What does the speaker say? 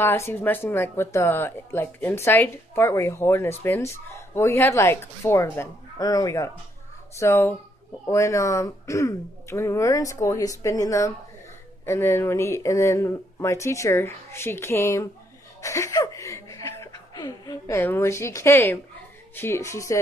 He was messing like with the like inside part where you hold and it spins. Well, he had like four of them. I don't know where we got them. So when we were in school, he was spinning them, and then my teacher, she came, and when she came, she said.